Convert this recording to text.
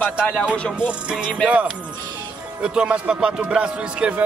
Batalha hoje eu morfei mega. Eu tô mais pra quatro braços escrevendo.